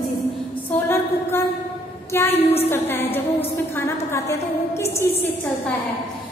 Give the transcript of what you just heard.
Solar cooker क्या use करता है? जब वो उसमें खाना पकाते हैं तो वो किस चीज से चलता है?